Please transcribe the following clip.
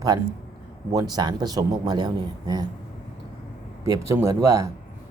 ภัณฑ์มวลสารผสมออกมาแล้วเนี่ยนะ เปรียบเสมือนว่า